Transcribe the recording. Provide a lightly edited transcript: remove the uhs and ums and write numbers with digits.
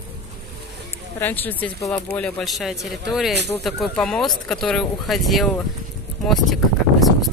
Раньше здесь была более большая территория, и был такой помост, который уходил, мостик как бы искусственный.